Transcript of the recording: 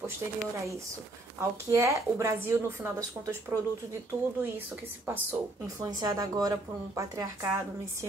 Posterior a isso, ao que é o Brasil, no final das contas, produto de tudo isso que se passou, influenciado agora por um patriarcado.